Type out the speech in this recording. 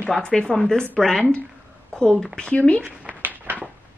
Box. They're from this brand called Pumiey.